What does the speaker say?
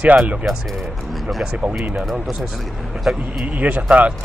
Lo que hace Paulina, ¿no? Entonces, y ella está